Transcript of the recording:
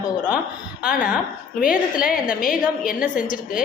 போகிறோம். ஆனால் வேதத்தில் இந்த மேகம் என்ன செஞ்சிருக்கு?